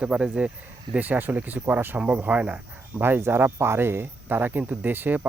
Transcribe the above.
পারে যে দেশে আসলে কিছু করা সম্ভব হয় না। ভাই, যারা পারে তারা কিন্তু দেশে।